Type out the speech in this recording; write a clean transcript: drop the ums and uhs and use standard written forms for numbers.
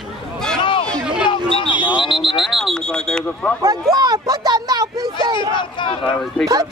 Ball on the ground. Looks like there's a fumble. Raekwon, put that mouthpiece in. Looks like we pick up.